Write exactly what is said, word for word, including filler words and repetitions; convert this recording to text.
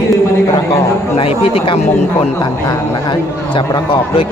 ประกอบในพิธีกรรมมงคลต่างๆนะคะจะประกอบด้วย